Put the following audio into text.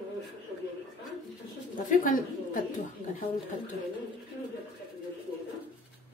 صافي وكنقادوها، كنحاولوا نقادوها.